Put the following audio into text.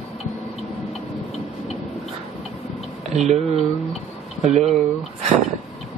Hello. Hello.